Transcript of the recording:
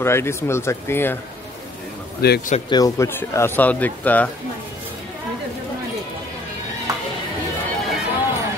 Varieties मिल सकती हैं। देख सकते हो कुछ ऐसा दिखता है।